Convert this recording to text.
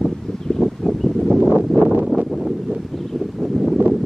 (no speech)